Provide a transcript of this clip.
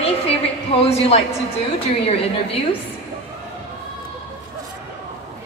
Any favorite pose you like to do during your interviews?